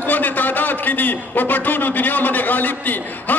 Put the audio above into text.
غوندې تعداد کې دي او په ټولو دنیا باندې غالب دي.